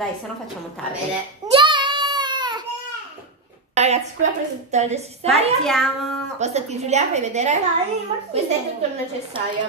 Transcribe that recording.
Dai, se no facciamo tardi. Bene. Yeah! Ragazzi, qui ho preso tutto il necessario. Partiamo. Spostati Giulia, fai vedere. Dai, questo è tutto il necessario.